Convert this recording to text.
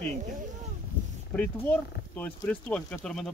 Притвор, то есть пристройка, которую мы